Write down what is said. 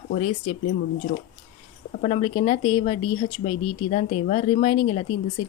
ஒரே ஸ்டெப்லேயே முடிஞ்சிடும். அப்போ நம்மளுக்கு என்ன தேவை? DH by DD தான் தேவை. ரிமைனிங் எல்லாத்தையும் இந்த சைட்.